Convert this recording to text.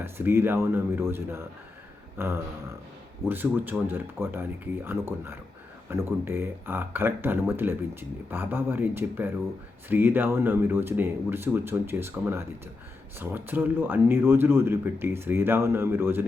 శ్రీరామనవమి రోజున ఉరుసు ఉత్సవం జరుపుకోవటానికి అనుకున్నారు. అనుకుంటే ఆ కలెక్టర్ అనుమతి లభించింది. బాబావారు ఏం చెప్పారు? శ్రీరామనవమి రోజునే ఉరుసు ఉత్సవం చేసుకోమని ఆదేశించారు. సంవత్సరంలో అన్ని రోజులు వదిలిపెట్టి శ్రీరామనవమి రోజునే.